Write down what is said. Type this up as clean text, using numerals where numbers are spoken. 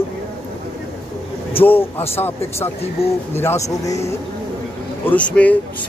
जो आशा अपेक्षा थी वो निराश हो गए हैं और उसमें।